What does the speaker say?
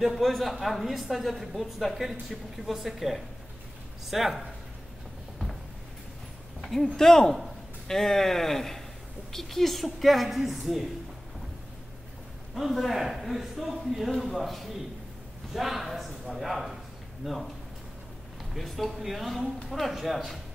Depois a lista de atributos daquele tipo que você quer, certo? Então, o que que isso quer dizer? André, eu estou criando aqui já essas variáveis? Não. Eu estou criando um projeto.